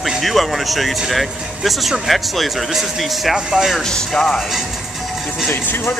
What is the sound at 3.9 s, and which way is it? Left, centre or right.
Speech, centre.